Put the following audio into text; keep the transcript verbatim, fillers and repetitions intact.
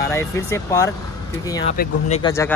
आ रहा है फिर से पार्क, क्योंकि यहाँ पे घूमने का जगह।